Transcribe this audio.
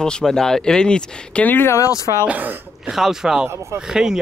Volgens mij, nou, ik weet niet. Kennen jullie nou wel het verhaal? Goud verhaal. Geniaal.